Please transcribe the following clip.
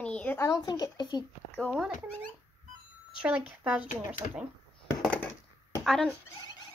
I don't think if you go on any. Try like Bowser Jr. or something. I don't.